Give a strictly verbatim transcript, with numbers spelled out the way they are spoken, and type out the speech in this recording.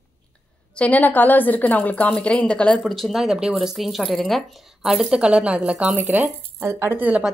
So என்னென்ன colours இருக்குது நான் உங்களுக்கு காமிக்கிறேன். இந்த கலர் பிடிச்சிருந்தா இது அப்படியே ஒரு ஸ்க்ரீன்ஷாட் எடுங்க. அடுத்த கலர் நான் இதில் காமிக்கிறேன். அது அடுத்து இதில்.